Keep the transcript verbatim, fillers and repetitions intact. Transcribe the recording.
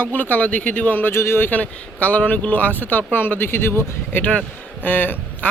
সবগুলো কালার দেখিয়ে দিব আমরা, যদিও এখানে কালার অনেকগুলো আছে, তারপর আমরা দেখিয়ে দিব এটা।